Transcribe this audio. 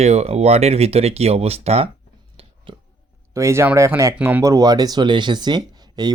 ওয়ার্ডের ভিতরে কি অবস্থা। তো এই যে আমরা এখন 1 নম্বর ওয়ার্ডে চলে এসেছি। এই